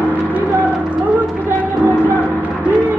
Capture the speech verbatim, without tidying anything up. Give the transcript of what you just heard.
Tidak lulus ke boyunca.